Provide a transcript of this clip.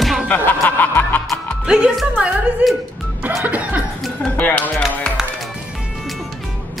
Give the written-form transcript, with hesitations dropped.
你要收埋嗰啲先。好嘢，好嘢，好嘢，好嘢。